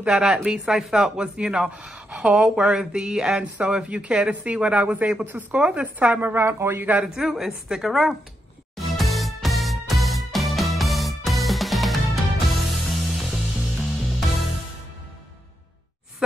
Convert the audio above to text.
That at least I felt was, you know, haul worthy. And so if you care to see what I was able to score this time around, all you got to do is stick around.